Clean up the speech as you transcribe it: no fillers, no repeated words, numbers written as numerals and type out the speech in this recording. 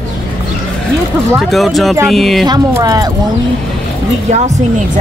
Yeah, 'cause why to go jump in. Camel ride when we y'all seen the exact.